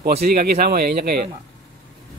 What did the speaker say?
Posisi kaki sama ya, injaknya ya? Sama.